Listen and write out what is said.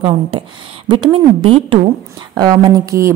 ఉంటాయి. Vitamin B2 మనకి.